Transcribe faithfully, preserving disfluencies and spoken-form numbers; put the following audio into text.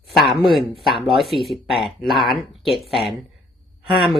สามหมื่นสามร้อยสี่สิบแปดล้านเจ็ดแสน